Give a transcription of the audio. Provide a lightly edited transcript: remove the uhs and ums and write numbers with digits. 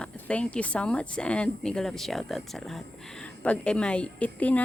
Thank you so much and mega love shoutout sa lahat. Pag may itina.